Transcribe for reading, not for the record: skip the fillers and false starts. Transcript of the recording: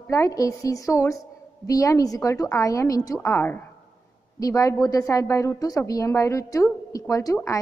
Applied AC source, Vm is equal to Im into R. Divide both the side by root 2, so Vm by root 2 equal to